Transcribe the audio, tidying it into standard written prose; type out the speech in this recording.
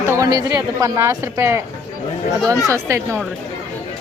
ತೊಗೊಂಡಿದ್ರಿ, ಅದು 50 ರೂಪಾಯಿ. ಅದೊಂದು ಸ್ವಸ್ತ ಐತೆ ನೋಡ್ರಿ.